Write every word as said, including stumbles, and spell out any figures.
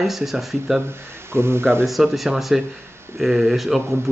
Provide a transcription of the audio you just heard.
Esa fita con un cabezote, chámase eh, o.